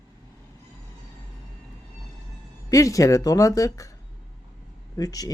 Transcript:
Bir kere doladık. 3.